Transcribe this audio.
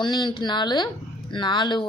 1 into 4 4.